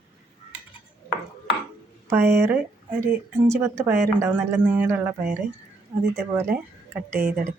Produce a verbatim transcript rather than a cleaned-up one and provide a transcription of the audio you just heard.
പയർ ഒരു അഞ്ച് പത്ത് പയറുണ്ടാവും, നല്ല നീളമുള്ള പയർ. അത് ഇതേപോലെ കട്ട് ചെയ്തെടുക്കുക.